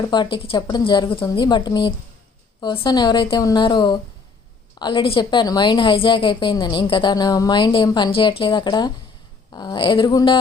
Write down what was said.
పార్టీకి చెప్పడం జరుగుతుంది. But me person ఎవరైతే ఉన్నారో ఆల్రెడీ చెప్పాను మైండ్ హైజాక్ అయిపోయిందని. ఇంకా తన మైండ్ ఏం పనిచేయట్లేదు అక్కడ. ఎదురుగుండా.